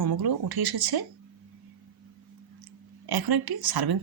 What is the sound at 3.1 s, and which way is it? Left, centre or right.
Speech, right.